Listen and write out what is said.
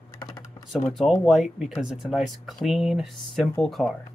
So it's all white because it's a nice, clean, simple car.